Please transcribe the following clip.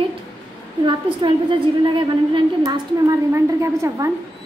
फिर वापस 12 पे 0 लगाए 109 के लास्ट में हमारा रिमाइंडर क्या बचा 1।